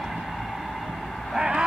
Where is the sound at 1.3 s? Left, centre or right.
Centre.